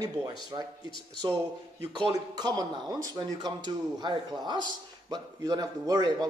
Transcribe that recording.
Boys, right? So you call it common nouns when you come to higher class, but you don't have to worry about.